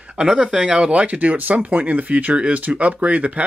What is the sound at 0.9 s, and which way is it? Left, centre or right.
Speech, right.